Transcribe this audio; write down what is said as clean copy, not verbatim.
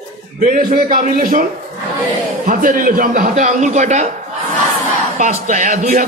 ব্রেনের সঙ্গে কার রিলেশন? হাতের রিলেশন। আমাদের হাতের আঙ্গুল কয়টা? পাঁচটা। দুই হাত।